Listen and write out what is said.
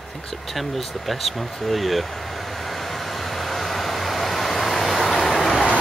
I think September's the best month of the year.